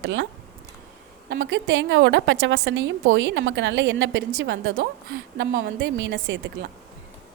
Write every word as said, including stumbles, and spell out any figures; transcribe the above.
நமக்கு தேங்காவோட பச்சை வாசனையும் போய் நமக்கு நல்ல எண்ணெய் பிரிஞ்சு வந்ததும் நம்ம வந்து மீனை சேர்த்துக்கலாம்.